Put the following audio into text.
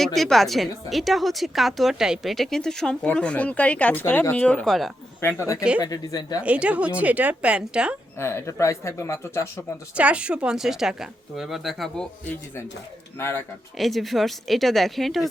দেখতেই পাচ্ছেন, এটা হচ্ছে কাতোয়া টাইপের, এটা কিন্তু সম্পূর্ণ ফুলকারি কাজ করা, মিরর করা। প্যান্টটা দেখেন, প্যান্টের ডিজাইনটা। এটা হচ্ছে এটার প্যান্টটা। হ্যাঁ, এটা প্রাইস থাকবে মাত্র 450 টাকা। 450 টাকা। তো এবার দেখাবো এই ডিজাইনটা, নায়রা কাট। এই যে ভিউয়ার্স, এটা দেখেন, এটা।